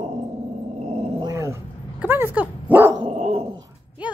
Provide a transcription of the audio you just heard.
Come on, let's go. Yeah.